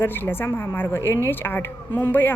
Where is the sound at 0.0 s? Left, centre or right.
Left.